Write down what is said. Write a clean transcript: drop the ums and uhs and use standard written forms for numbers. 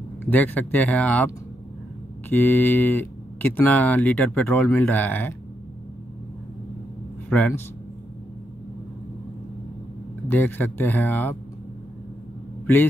देख सकते हैं आप कि कितना लीटर पेट्रोल मिल रहा है। फ्रेंड्स, देख सकते हैं आप। प्लीज़।